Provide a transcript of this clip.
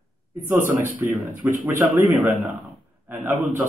It's also an experience which I'm living right now, and I will just